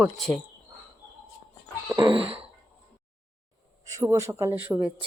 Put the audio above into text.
করছে। শুভ সকালের শুভেচ্ছা।